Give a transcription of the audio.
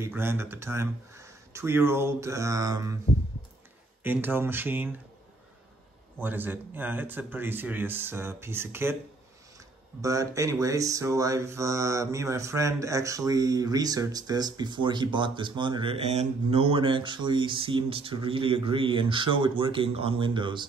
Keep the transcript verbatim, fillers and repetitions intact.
Grand at the time. Two-year-old um, Intel machine. What is it? Yeah, it's a pretty serious uh, piece of kit. But anyway, so I've, uh, me and my friend actually researched this before he bought this monitor, and no one actually seemed to really agree and show it working on Windows.